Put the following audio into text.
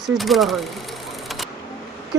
Cyst বলা হয়।